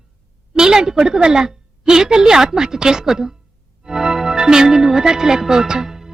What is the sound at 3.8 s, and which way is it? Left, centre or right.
Music, centre.